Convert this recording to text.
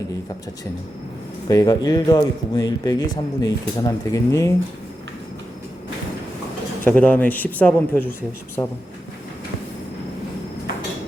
이게 이 값 자체는. 그러니까 얘가 1 더하기 9분의 1 빼기 3분의 2 계산하면 되겠니? 자, 그 다음에 14번 펴주세요. 14번.